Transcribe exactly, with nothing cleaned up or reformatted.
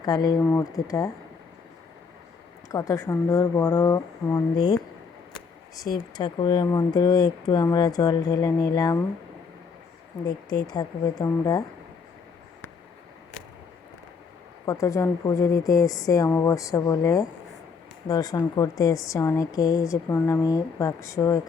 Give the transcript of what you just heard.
কালীর মূর্তিটা। কত সুন্দর বড় মন্দির। শিব ঠাকুরের মন্দিরেও একটু আমরা জল ঢেলে নিলাম। দেখতেই থাকবে তোমরা। কতজন পুজো দিতে এসছে অমাবস্যা বলে, দর্শন করতে এসছে অনেকেই। এই যে প্রণামী বাক্স।